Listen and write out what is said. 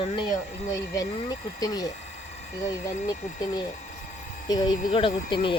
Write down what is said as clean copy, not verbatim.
ఉన్నాయో. ఇంకో ఇవన్నీ కుట్టినయే, ఇగో ఇవన్నీ కుట్టినయే, ఇగో ఇవి కూడా కుట్టినయే.